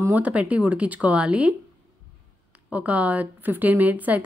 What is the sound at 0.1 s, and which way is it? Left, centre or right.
Speech, centre.